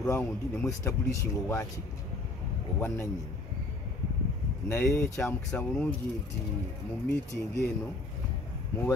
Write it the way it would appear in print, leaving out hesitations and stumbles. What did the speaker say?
Ground ne mu establishing obwaki obwannannyini. Naye kyamukisa bulungi nti mu meeting eno.